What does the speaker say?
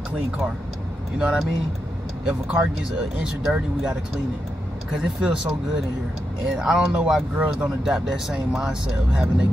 Clean car. You know what I mean? If a car gets an inch dirty, we gotta clean it. Cause it feels so good in here. And I don't know why girls don't adapt that same mindset of having their